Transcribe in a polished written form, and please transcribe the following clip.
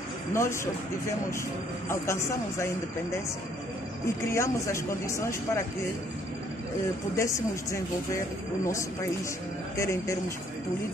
Nós alcançamos a independência e criamos as condições para que pudéssemos desenvolver o nosso país, quer em termos políticos.